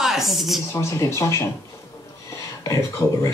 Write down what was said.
Maybe the source of the obstruction. I have colorectal.